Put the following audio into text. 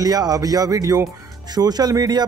लिया। अब यह video social media.